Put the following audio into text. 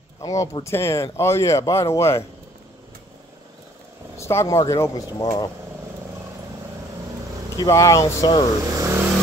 I'm gonna pretend. Oh yeah, by the way, stock market opens tomorrow. Keep an eye on SERV.